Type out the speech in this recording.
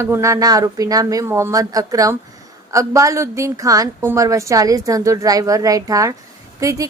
ગુનાના આરોપી નામે મોહમ્મદ અકરમ અકબાલુદ્દીન ખાન, ઉંમર વર્ષ 40, ધંધો ડ્રાઈવર, રહેઠાણ કૃતિ.